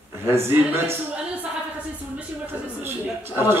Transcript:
هزيمة. أنا الصحفي خاصني نسول، ماشي هو خاصني نسول.